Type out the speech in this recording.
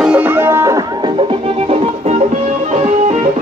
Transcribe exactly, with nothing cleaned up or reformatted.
(no speech)